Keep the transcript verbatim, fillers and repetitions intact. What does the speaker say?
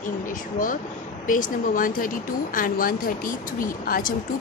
English work, page number one thirty-two and one thirty-three. आज हम to.